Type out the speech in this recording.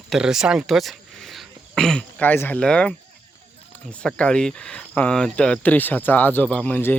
तर सांगतोच काय झालं. सकाळी त्रिशाचा आजोबा म्हणजे.